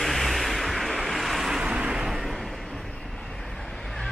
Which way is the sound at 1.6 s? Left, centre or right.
Right.